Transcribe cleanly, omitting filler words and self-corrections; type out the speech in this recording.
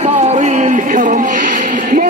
طاري الكرم.